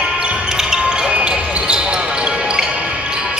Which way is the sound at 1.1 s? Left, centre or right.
Right.